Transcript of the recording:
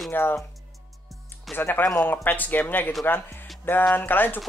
Tinggal misalnya kalian mau nge-patch gamenya gitu kan, dan kalian cukup.